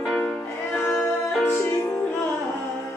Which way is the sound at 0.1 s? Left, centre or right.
Centre.